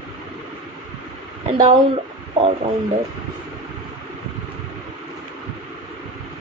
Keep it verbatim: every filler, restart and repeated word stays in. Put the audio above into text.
And down all-rounder.